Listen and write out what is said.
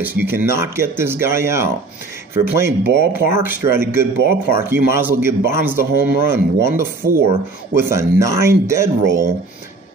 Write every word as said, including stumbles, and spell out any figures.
You cannot get this guy out. If you're playing ballparks, you're at a good ballpark, you might as well give Bonds the home run, one to four with a nine dead roll.